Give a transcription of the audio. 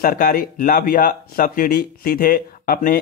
सरकारी लाभ या सब्सिडी सीधे अपने।